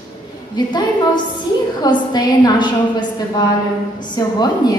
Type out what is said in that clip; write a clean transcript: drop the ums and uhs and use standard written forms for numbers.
Вітаємо всіх гостей нашого фестивалю. Сьогодні